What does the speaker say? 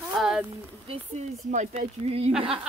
This is my bedroom.